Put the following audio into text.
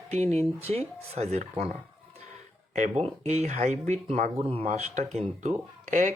3 ইঞ্চি সাইজের পোনা। এবং এই হাইব্রিড মাগুর মাছটা কিন্তু এক